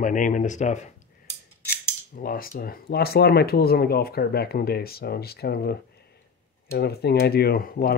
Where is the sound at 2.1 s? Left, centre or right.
Left.